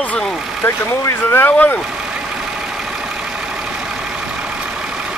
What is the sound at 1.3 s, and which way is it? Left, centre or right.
Speech, left.